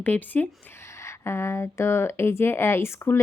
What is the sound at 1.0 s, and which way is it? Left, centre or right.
A woman's voice, left.